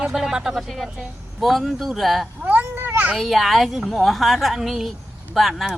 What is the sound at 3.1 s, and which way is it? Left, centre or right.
Speech, centre.